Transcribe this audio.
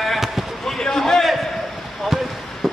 Ahmet.